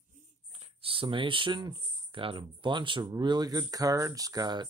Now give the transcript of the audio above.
Summation, got a bunch of really good cards. Got